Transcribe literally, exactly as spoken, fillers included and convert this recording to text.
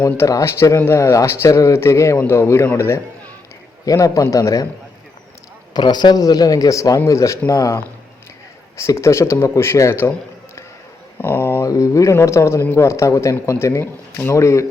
ಒಂಥರ ಆಶ್ಚರ್ಯದಿಂದ ಆಶ್ಚರ್ಯ ರೀತಿಗೆ ಒಂದು ವೀಡಿಯೋ ನೋಡಿದೆ. ಏನಪ್ಪ ಅಂತಂದರೆ, ಪ್ರಸಾದದಲ್ಲಿ ನನಗೆ ಸ್ವಾಮಿ ದರ್ಶನ ಸಿಕ್ತಷ್ಟು ತುಂಬ ಖುಷಿಯಾಯಿತು. ಈ ವಿಡಿಯೋ ನೋಡ್ತಾ ನೋಡ್ತಾ ನಿಮಗೂ ಅರ್ಥ ಆಗುತ್ತೆ ಅಂದ್ಕೊತೀನಿ. ನೋಡಿ.